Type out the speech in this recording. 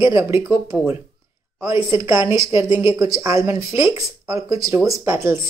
रबड़ी को पोर और इसे गार्निश कर देंगे कुछ आलमंड फ्लेक्स और कुछ रोज पेटल्स।